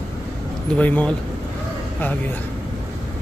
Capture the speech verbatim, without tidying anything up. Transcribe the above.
Dubai mall आ गया।